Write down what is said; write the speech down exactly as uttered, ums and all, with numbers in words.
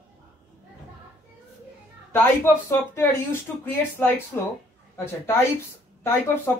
Type of software used to create slide show. আচ্ছা, types type of.